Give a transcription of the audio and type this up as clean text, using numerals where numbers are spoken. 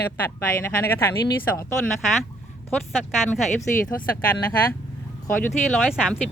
ตัดไปนะคะ ในกระถางนี้มี2ต้นนะคะ ทศกัณฐ์ค่ะ FC ทศกัณฐ์นะคะ ขออยู่ที่130